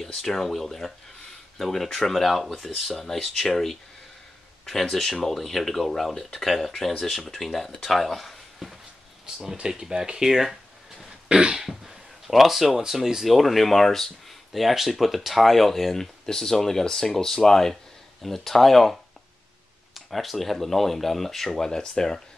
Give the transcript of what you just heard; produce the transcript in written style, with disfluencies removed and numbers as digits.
Steering wheel there. Then we're going to trim it out with this nice cherry transition molding here to go around it, to kind of transition between that and the tile. So let me take you back here. Well, also on some of these, the older Newmars, they actually put the tile in. This has only got a single slide, and the tile actually had linoleum down. I'm not sure why that's there.